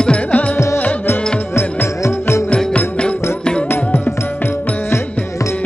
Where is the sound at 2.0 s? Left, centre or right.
Left.